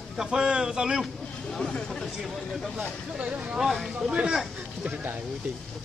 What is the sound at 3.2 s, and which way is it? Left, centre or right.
Speech, right.